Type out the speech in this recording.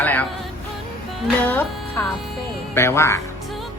อะไรครับ Love Cafe แปลว่า